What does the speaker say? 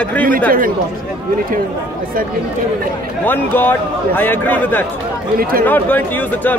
Agree with that. Unitarian God. Unitarian God. I said Unitarian God. One God, yes. I agree with that. Unitarian. I'm not going to use the term.